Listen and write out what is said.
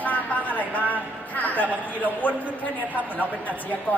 บ้างอะไรบ้าง ค่ะ แต่บางทีเราอ้วนขึ้นแค่เนี้ยทำเหมือนเราเป็นอาชญากร